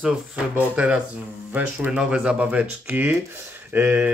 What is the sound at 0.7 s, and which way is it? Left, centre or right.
Speech, centre.